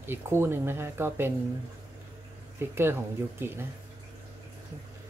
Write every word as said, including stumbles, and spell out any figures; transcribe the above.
อีกคู่หนึ่งนะฮะก็เป็น figure ของยูกินะ